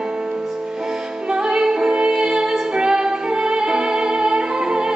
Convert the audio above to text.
My will is broken.